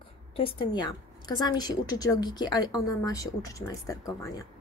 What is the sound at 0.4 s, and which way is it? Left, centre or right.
A woman's voice, centre.